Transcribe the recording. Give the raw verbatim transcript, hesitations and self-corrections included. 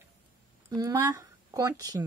uma continha.